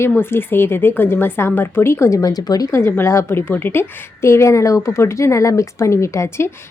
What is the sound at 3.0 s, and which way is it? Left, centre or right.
A woman's voice, left.